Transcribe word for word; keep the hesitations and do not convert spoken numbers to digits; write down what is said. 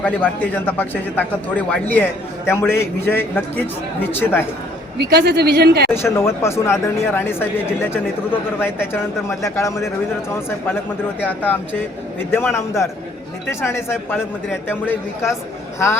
खाली भारतीय जनता पक्षाची ताकद थोडी वाढली आहे, त्यामुळे विजय नक्कीच निश्चित आहे. विकासाचं विजन काय? एकोणीसशे नव्वदपासून आदरणीय राणेसाहेब या जिल्ह्याचे नेतृत्व करत आहेत. त्याच्यानंतर मधल्या काळामध्ये रवींद्र चव्हाण साहेब पालकमंत्री होते. आता आमचे विद्यमान आमदार नितेश राणे साहेब पालकमंत्री आहेत. त्यामुळे विकास हा.